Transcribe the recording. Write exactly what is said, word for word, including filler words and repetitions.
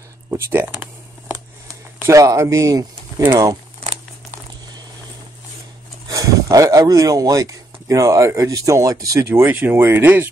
What's that? So, I mean, you know, I, I really don't like, you know, I, I just don't like the situation the way it is.